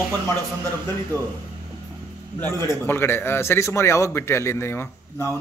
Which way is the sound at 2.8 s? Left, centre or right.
Left.